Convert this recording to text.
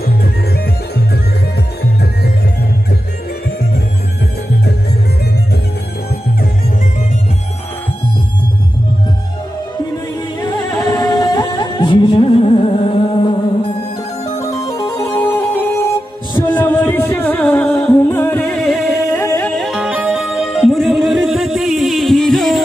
16 वर्षा उमरे Murmur.